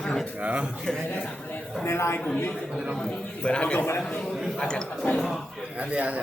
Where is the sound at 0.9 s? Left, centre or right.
Centre.